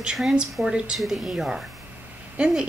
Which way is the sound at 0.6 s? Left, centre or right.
Centre.